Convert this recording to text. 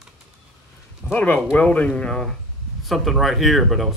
I thought about welding something right here, but I was